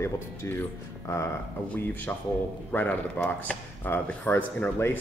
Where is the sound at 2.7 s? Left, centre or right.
Centre.